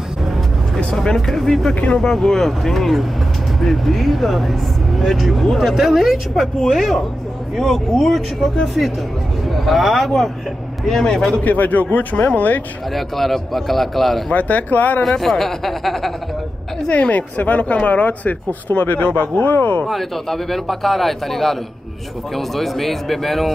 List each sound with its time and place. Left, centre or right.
0.9 s a man's voice: centre
11.4 s speech: left
12.9 s speech: centre
14.3 s speech: left
15.0 s speech: centre
16.8 s speech: left
19.9 s speech: centre
22.6 s speech: centre